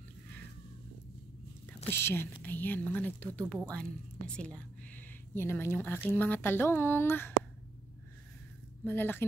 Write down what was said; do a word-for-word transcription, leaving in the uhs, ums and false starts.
Tapos yan, ayan, mga nagtutubuan na sila. Yan naman yung aking mga talong. Malalaki.